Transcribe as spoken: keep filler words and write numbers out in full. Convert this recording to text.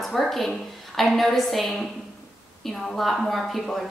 It's working. I'm noticing, you know, a lot more people are